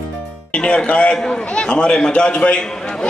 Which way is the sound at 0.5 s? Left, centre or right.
Left.